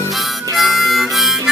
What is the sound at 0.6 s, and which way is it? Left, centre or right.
Harmonica, centre.